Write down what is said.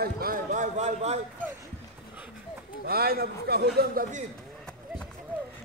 Vai, vai, vai, vai. Vai, não vai ficar rodando, Davi.